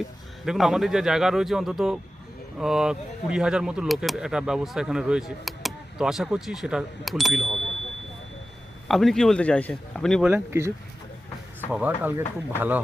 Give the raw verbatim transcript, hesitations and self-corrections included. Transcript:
দেখুন, আমাদের যে জায়গা রয়েছে অন্তত আহ, কুড়ি হাজার মতো লোকের একটা ব্যবস্থা এখানে রয়েছে, তো আশা করছি সেটা ফুলফিল হবে। আপনি কি বলতে চাইছেন? আপনি বলেন কিছু। সভা কালকে খুব ভালো।